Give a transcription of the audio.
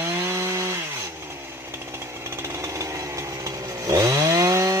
(no speech)